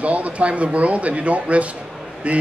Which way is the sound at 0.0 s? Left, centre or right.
Right.